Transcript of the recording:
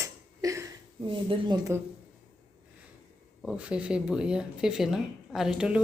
মেয়েদের মতো। ও ফেফে, ইয়া ফেফে না, আর এটা হলো।